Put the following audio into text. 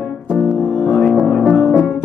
Time I found you.